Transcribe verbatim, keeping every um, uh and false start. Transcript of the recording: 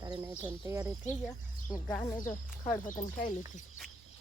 તારે નહીં ધોઈને તૈયારી થઈ ગયા અને ગાને જો ખડ હોતન ખાઈ લીધું.